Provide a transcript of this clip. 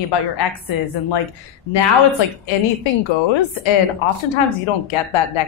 About your exes, and like now it's like anything goes, and oftentimes you don't get that next.